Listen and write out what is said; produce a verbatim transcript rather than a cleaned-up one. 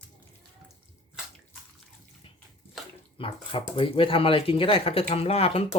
หมักครับไว้ไว้ทำอะไรกินก็ได้ครับ จะทำลาบน้ำตก